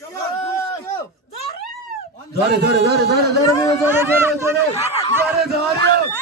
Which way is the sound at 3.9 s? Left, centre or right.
Centre.